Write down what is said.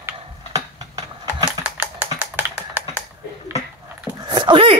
Okay.